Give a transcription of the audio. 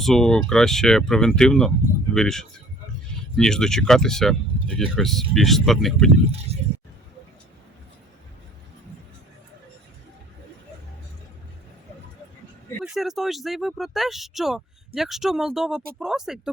Краще превентивно вирішити, ніж дочекатися якихось більш складних подій. Олексій Арестович заявив про те, що якщо Молдова попросить, то